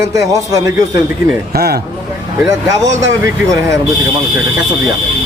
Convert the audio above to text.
হস দামে গৃহস্থ কিনে। হ্যাঁ, এটা ডাবল দামে বিক্রি করে। হ্যাঁ, বই থেকে মানুষ এটা কেঁচো দিয়া।